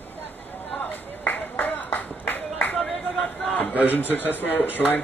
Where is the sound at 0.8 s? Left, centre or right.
Left.